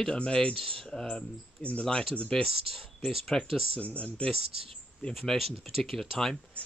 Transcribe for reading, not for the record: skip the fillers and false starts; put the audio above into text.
Are made in the light of the best practice and best information at a particular time.